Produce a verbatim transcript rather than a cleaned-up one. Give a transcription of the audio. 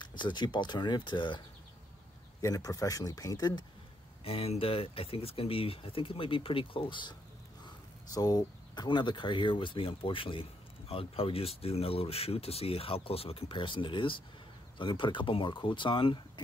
It's a cheap alternative to getting it professionally painted, and uh, I think it's gonna be, I think it might be pretty close. So I don't have the car here with me, unfortunately. I'll probably just do another little shoot to see how close of a comparison it is. So I'm gonna put a couple more coats on.